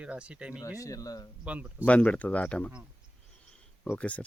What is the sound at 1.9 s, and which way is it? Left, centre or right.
Speech, centre.